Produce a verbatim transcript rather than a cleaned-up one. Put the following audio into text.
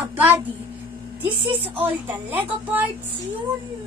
Body. This is all the Lego parts you